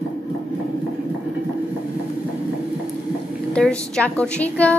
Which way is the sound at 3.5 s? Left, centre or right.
Centre.